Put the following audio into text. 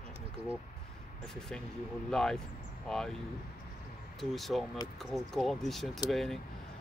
In a group, everything you like, or you do some condition training.